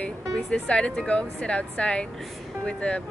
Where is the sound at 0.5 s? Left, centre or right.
Centre.